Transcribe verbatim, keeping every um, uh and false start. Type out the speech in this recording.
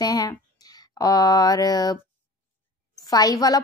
हैं। और फाइव वाला।